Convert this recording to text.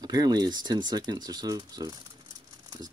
Apparently it's 10 seconds or so, so let's